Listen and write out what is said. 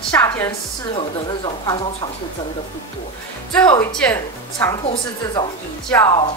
夏天适合的那种宽松长裤真的不多。最后一件长裤是这种比较。